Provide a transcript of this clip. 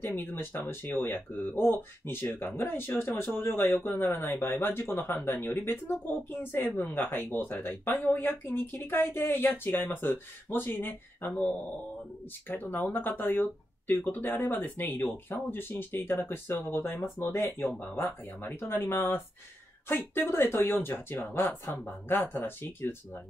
て、水虫タムシ用薬を2週間ぐらい使用しても症状が良くならない場合は、自己の判断により別の抗菌成分が配合された一般用医薬品に切り替えて、いや、違います。もしね、しっかりと治んなかったよということであればですね、医療機関を受診していただく必要がございますので、4番は誤りとなります。はい。ということで、問い48番は3番が正しい記述となり